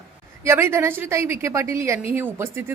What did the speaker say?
यावेळी धनश्रीताई विखे पाटील यांनीही उपस्थिती.